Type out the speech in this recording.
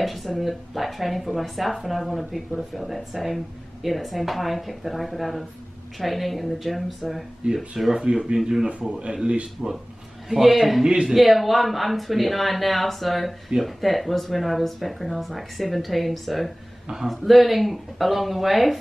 Interested in the, like, training for myself, and I wanted people to feel that same high and kick that I got out of training in the gym. So Yep. So roughly you've been doing it for at least, what, 5, 10 years then? Yeah, well, I'm 29 now, so that was when I was back when I was like 17, so learning along the way.